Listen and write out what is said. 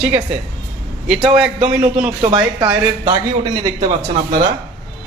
ঠিক আছে, এটাও একদমই নতুনত্ব বাইক, টায়ারের দাগই ওঠেনি, দেখতে পাচ্ছেন আপনারা।